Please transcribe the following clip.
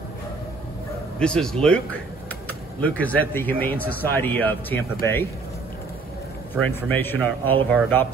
This is Luke. Luke is at the Humane Society of Tampa Bay. For information on all of our adopt